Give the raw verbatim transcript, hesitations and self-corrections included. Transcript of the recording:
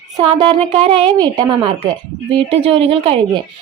സാധാരണക്കാരായ വീട്ടമ്മമാർക്ക് വീട്ടുജോലികൾ കഴിഞ്ഞ്.